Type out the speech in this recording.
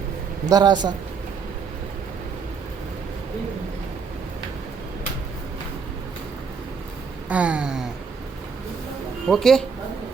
धरा असा. हां, ओके.